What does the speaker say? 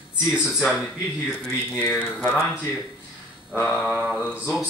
Ці соціальні пільги, відповідні гарантії зовсім.